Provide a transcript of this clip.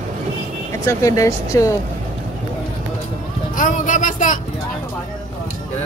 It's okay, there's two. Ah, magabasta.